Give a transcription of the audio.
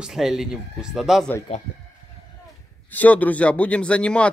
Вкусно или невкусно, да, зайка? Все, друзья, будем заниматься.